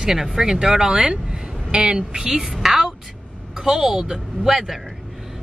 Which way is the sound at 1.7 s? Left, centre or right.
Right.